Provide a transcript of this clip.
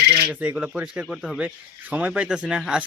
জমে গেছে, এগুলো পরিষ্কার করতে হবে, সময় পাইতেছি না। আজ।